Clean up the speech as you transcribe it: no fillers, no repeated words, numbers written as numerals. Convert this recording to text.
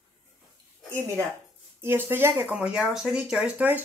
Y mirad, y esto ya que como ya os he dicho, esto es